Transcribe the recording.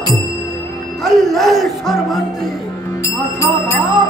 कल्लेश्वर म्हणते. माझा बाप.